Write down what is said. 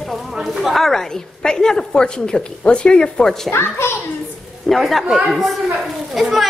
Alrighty. Peyton has a fortune cookie. Let's hear your fortune. Not Peyton's. No, it's not Peyton's. It's my.